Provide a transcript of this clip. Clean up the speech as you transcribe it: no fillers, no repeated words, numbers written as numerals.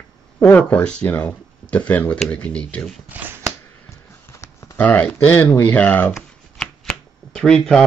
Or, of course, you know, defend with him if you need to. All right, then we have 3